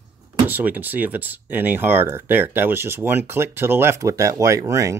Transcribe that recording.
Just so we can see if it's any harder. There, that was just one click to the left with that white ring.